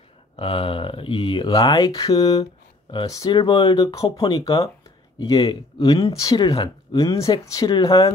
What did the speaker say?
이 like silvered copper니까 이게 은칠을 한, 은색 칠을 한.